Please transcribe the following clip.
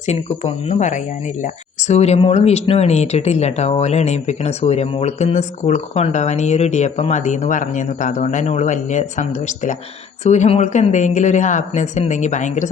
എനിക്കിപ്പോൾ ഒന്നും പറയാനില്ല. സൂര്യമോളും വിഷ്ണു എണീറ്റിട്ടില്ല കേട്ടോ. ഓല എണീപ്പിക്കണം. സൂര്യമോൾക്ക് ഇന്ന് സ്കൂൾക്ക് കൊണ്ടുപോകാൻ ഈ ഒരു ഇടിയപ്പം മതിയെന്ന് പറഞ്ഞിരുന്നു കേട്ടോ. അതുകൊണ്ട് തന്നെ ഓള് വലിയ സന്തോഷത്തിലാണ്. സൂര്യമോൾക്ക് എന്തെങ്കിലും ഒരു ഹാപ്പിനെസ് ഉണ്ടെങ്കിൽ ഭയങ്കര.